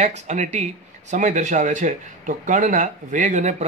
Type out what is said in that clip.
x અને T સમય દર્શાવે છે, તો કણના વેગ અને